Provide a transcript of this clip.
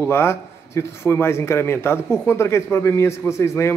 Se foi mais incrementado, por conta daqueles probleminhas que vocês lembram.